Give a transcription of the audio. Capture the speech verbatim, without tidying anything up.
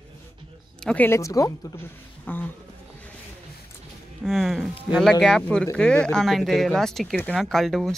Okay, let's go. ஆ ம் நல்லா gap இருக்குது. ஆனால் இந்த எலாஸ்டிக் இருக்குன்னா கழட்டவும்.